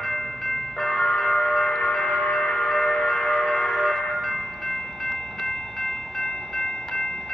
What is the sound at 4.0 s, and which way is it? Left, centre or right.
Train, centre.